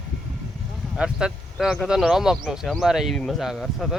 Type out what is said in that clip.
હર્ષદ તો કદાચ રોમકનું છે, અમારે એવી મજા આવે હર્ષદ.